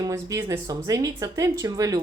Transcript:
Бізнесом. Займіться тим, чим ви любите.